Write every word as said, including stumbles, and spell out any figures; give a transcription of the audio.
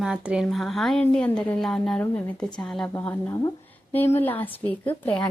మాత్రే నమః. హాయ్ అండి, అందరూ ఎలా ఉన్నారు? మేమైతే చాలా బాగున్నాము. మేము లాస్ట్ వీక్ ప్రయాగ.